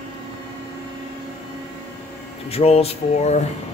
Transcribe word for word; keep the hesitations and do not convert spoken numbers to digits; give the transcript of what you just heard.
Controls for